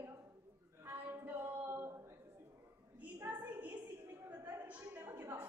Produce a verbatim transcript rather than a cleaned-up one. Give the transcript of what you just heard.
And Geeta से ये सीखने को मिलता है कि she never give up.